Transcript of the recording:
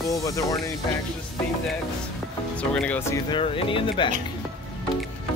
Full, but there weren't any packs, just Steam Decks. So we're gonna go see if there are any in the back.